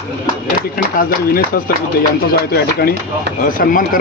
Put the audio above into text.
या ठिकाणी खासदार विनय सहस्त्रबुद्धे यांचा जो आहे तो या ठिकाणी सन्मान.